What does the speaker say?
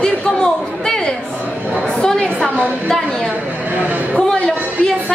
Cómo ustedes son esa montaña, cómo de los pies.